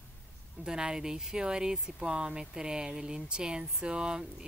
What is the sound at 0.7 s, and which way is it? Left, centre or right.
Speech, centre.